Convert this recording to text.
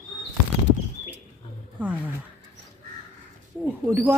ഒരുപാട്.